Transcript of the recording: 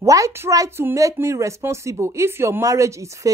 Why try to make me responsible if your marriage is failing?